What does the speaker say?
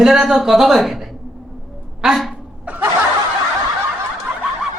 মহিলারা তো কথা কয় কেন? আয়।